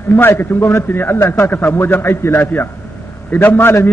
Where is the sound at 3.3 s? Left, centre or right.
Left.